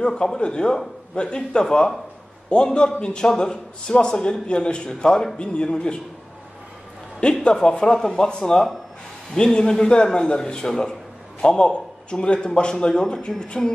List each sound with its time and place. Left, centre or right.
0.1 s a man's voice: centre
7.2 s a man's voice: left